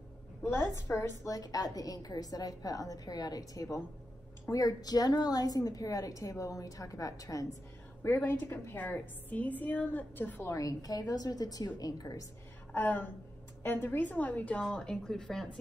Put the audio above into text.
Let's first look at the anchors that I've put on the periodic table. We are generalizing the periodic table when we talk about trends. We are going to compare cesium to fluorine, okay? Those are the two anchors. And the reason why we don't include francium